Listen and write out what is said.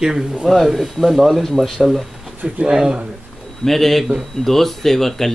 वाह, इतना नॉलेज माशाल्लाह। मेरे एक दोस्त थे, वह।